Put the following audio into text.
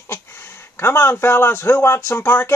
Come on, fellas, who wants some Parkay?